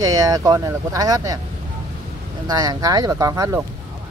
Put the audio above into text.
Con này là của Thái hết nha. Em thay hàng Thái cho bà con hết luôn.